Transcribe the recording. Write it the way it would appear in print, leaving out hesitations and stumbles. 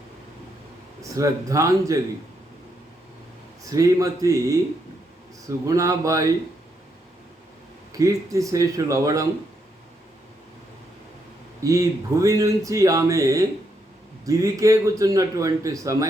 శ్రద్ధాంజలి. శ్రీమతి సుగుణాబాయి కీర్తిశేషులవడం, ఈ భువి నుంచి ఆమె దివికేగుతున్నటువంటి సమయం.